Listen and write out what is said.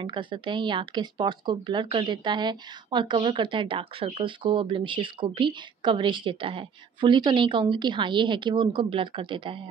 कर सकते हैं। ये आपके स्पॉट्स को ब्लर कर देता है और कवर करता है डार्क सर्कल्स को और ब्लेमिशेस को भी कवरेज देता है। फुली तो नहीं कहूँगी कि हाँ, ये है कि वो उनको ब्लर कर देता है।